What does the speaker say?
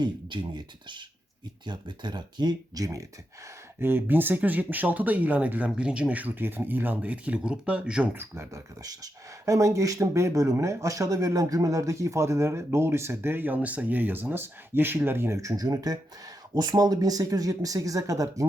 Cemiyeti'dir. İttihat ve Terakki Cemiyeti. 1876'da ilan edilen birinci meşrutiyetin ilanında etkili grup da Jön Türklerdi arkadaşlar. Hemen geçtim B bölümüne. Aşağıda verilen cümlelerdeki ifadelere doğru ise D, yanlışsa Y yazınız. Yeşiller yine 3. ünite. Osmanlı 1878'e kadar